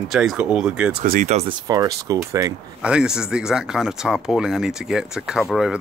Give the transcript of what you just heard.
Jay's got all the goods because he does this forest school thing. I think this is the exact kind of tarpaulin I need to get to cover over